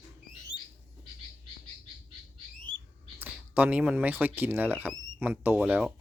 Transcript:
ตอนนี้มันไม่ค่อยกินแล้วล่ะครับ มันโตแล้ว